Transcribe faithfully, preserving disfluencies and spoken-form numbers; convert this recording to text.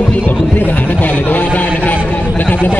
ที่ของกรุงเทพมหานครเลยก็ว่าได้นะครับนะครับแล้วก็